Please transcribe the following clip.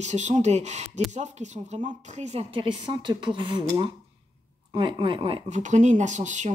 Ce sont des offres qui sont vraiment très intéressantes pour vous. Hein. Ouais. Vous prenez une ascension.